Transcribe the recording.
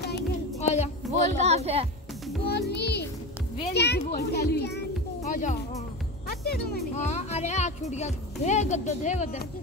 आजा। बॉल कहाँ पे है? बॉल नहीं। Where is the ball? Tell me. आजा। हाँ। आते तो मैंने। हाँ, अरे हाथ छूट गया। दे गद्दे, दे गद्दे।